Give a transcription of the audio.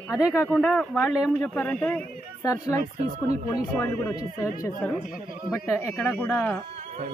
అదే కాకుండా వాళ్ళు ఏం చెప్పారంటే సర్చ్ లైట్స్ తీసుకుని పోలీసు వాళ్ళు కూడా వచ్చి సర్చ్ చేశారు. బట్ ఎక్కడా కూడా.